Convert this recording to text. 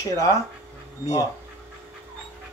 Cheirar. Mia. Ó.